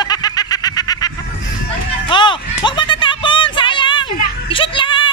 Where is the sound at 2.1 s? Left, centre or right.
Centre.